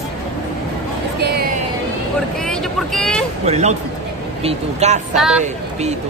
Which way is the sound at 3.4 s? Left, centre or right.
Centre.